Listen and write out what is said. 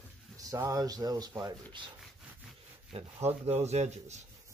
Massage those fibers and hug those edges.